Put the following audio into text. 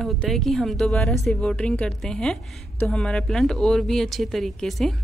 होता है कि हम दोबारा से वाटरिंग करते हैं तो हमारा प्लांट और भी अच्छे तरीके से।